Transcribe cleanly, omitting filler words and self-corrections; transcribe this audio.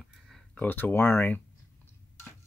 Goes to wiring.